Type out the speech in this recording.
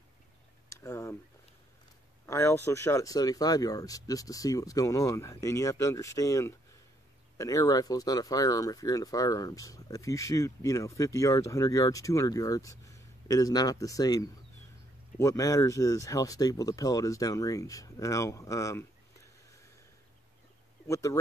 I also shot at 75 yards just to see what's going on. And you have to understand, an air rifle is not a firearm if you're into firearms. If you shoot, 50 yards, 100 yards, 200 yards, it is not the same. What matters is how stable the pellet is downrange. Now, with the